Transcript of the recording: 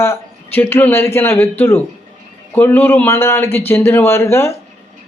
చెట్లు నరికిన వ్యక్తులు కొల్లూరు మండలానికి చెందినవారుగా.